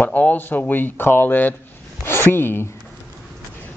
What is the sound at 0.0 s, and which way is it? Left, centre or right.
Speech, left.